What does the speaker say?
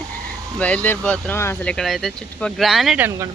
బయలుదేరిపోతున్నాం. అసలు ఇక్కడ అయితే చుట్టుపక్కల గ్రానైట్ అనుకోండి.